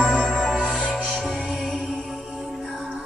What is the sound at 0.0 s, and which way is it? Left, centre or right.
Music, centre.